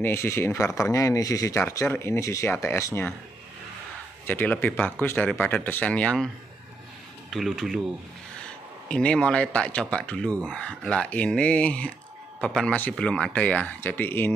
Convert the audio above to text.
Ini sisi inverternya, ini sisi charger, ini sisi ATS-nya. Jadi lebih bagus daripada desain yang dulu-dulu. Ini mulai tak coba dulu. Lah ini beban masih belum ada ya. Jadi ini.